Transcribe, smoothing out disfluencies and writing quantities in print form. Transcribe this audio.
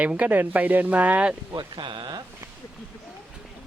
มึงก็เดินไปเดินมา ปวดขา